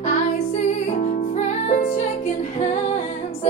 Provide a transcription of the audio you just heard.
I see friends shaking hands.